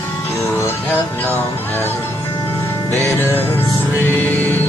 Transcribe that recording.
You would have known, hey, bittersweet.